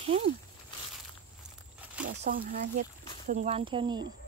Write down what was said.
แฮง เดี๋ยวส่องหาเห็ดเผิ้งหวานแถวนี้